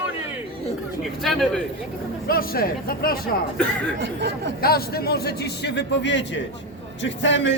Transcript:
I chcemy być. Proszę, zapraszam. Każdy może dziś się wypowiedzieć. Czy chcemy